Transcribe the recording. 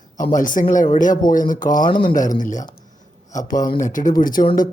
ആ മത്സ്യങ്ങൾ എവിടെയാണ് പോയെന്ന് കാണുന്നുണ്ടായിരുന്നില്ല. അപ്പം നെറ്റിട്ട് പിടിച്ചുകൊണ്ട്.